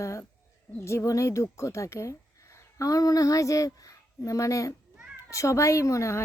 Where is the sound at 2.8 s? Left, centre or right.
Left.